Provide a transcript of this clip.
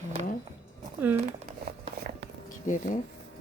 정말? 응. 기대돼?